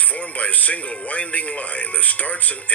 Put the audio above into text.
Formed by a single winding line that starts and